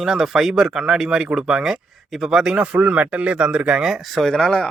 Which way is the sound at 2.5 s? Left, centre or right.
Right.